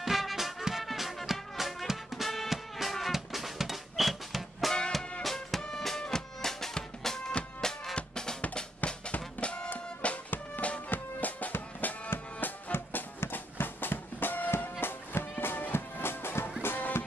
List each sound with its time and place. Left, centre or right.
0.0 s music: centre
7.9 s drum: centre
8.5 s music: left
9.7 s music: left